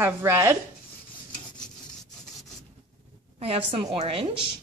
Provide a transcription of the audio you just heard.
I have red, I have some orange.